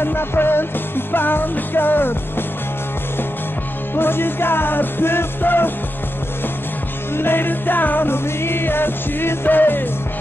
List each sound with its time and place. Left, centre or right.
0.0 s music: left
3.9 s music: left
7.2 s music: left